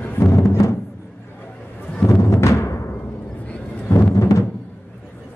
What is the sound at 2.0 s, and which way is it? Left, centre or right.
Music, left.